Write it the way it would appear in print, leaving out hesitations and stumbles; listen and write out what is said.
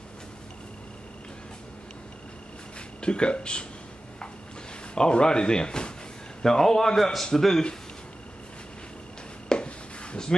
2 cups. Alrighty then. Now all I got to do is